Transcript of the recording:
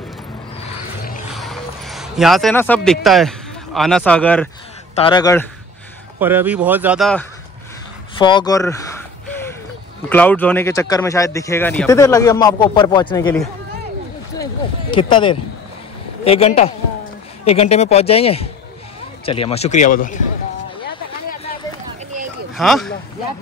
यहाँ से ना सब दिखता है, आना सागर, तारागढ़, पर अभी बहुत ज़्यादा फॉग और क्लाउड्स होने के चक्कर में शायद दिखेगा नहीं। कितनी देर लगी हम आपको ऊपर पहुंचने के लिए? कितना देर? एक घंटा? एक घंटे में पहुंच जाएंगे। चलिए अम्मा, शुक्रिया बहुत बहुत। हाँ।